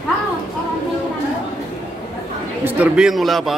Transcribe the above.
Mr. Bean, wala pa.